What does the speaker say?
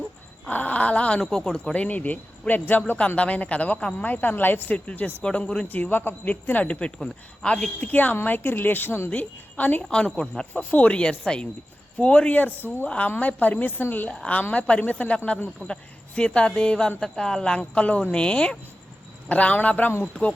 అలా అనుకోకూడదు కూడా. ఎనీవే, ఇప్పుడు ఎగ్జాంపుల్ ఒక అందమైన కథ. ఒక అమ్మాయి తన లైఫ్ సెటిల్ చేసుకోవడం గురించి ఒక వ్యక్తిని అడ్డు పెట్టుకుంది. ఆ వ్యక్తికి ఆ అమ్మాయికి రిలేషన్ ఉంది అని అనుకుంటున్నారు. 4 ఇయర్స్ అయింది. 4 ఇయర్స్ ఆ అమ్మాయి పర్మిషన్ లేకుండా అతను ముట్టుకుంటారు. సీతాదేవి అంతటా లంకలోనే రావణాబ్రహ్మ ముట్టుకో.